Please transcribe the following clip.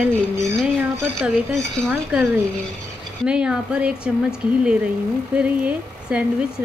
लेंगे। मैं यहाँ पर तवे का इस्तेमाल कर रही हूँ। मैं यहाँ पर 1 चम्मच घी ले रही हूँ। फिर ये सैंडविच।